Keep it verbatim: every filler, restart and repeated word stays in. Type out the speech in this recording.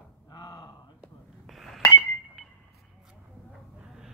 Ah, excellent.